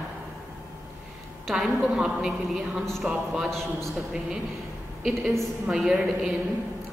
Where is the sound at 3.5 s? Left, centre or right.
Centre.